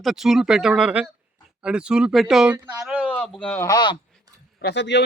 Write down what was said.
आता चूल पेटवणार आहे आणि चूल पेटवून नारळ हा प्रसाद घेऊन.